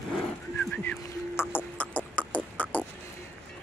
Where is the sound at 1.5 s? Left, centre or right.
Left.